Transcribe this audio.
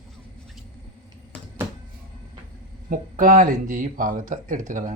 3/4 inch ഈ ഭാഗത്ത് എടുത്ത് കളയണം.